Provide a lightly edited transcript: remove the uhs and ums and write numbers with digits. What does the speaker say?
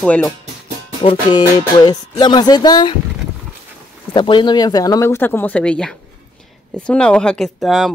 Suelo, porque pues la maceta se está poniendo bien fea, no me gusta cómo se ve ya. Es una hoja que está